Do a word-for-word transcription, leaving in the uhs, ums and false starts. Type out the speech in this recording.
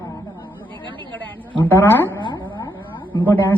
ఉంటారా? ఇంకో డ్యాన్స్.